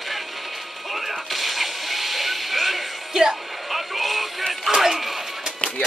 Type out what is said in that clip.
Get up!